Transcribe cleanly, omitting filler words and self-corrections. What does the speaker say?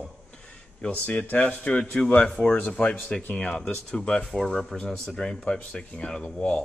You'll see attached to a 2x4 is a pipe sticking out. This 2x4 represents the drain pipe sticking out of the wall.